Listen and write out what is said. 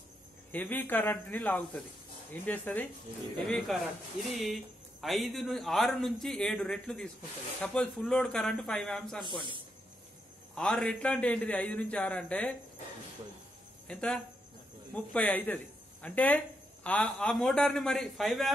Heavy current ని లాగుతుంది. ఏం చేస్తుంది? Heavy current. ఇది 6 నుంచి 7 రెట్లు తీసుకుంటుంది. Suppose full load current 5 amps అనుకోండి, 6 రెట్లు అంటే ఏంటిది? 5 నుంచి 6 అంటే ఎంత? 30 అవుతుంది. అంటే ఆ మోటార్ని మరి 5.